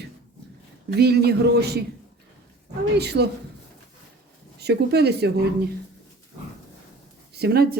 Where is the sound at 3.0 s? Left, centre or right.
Right.